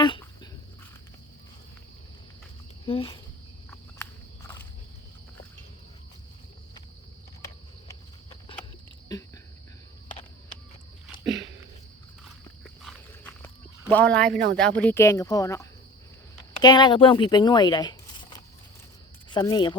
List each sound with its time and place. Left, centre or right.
2.8 s speech: centre
3.9 s cricket: centre
9.1 s a sound: centre
12.6 s walk: centre
13.8 s speech: centre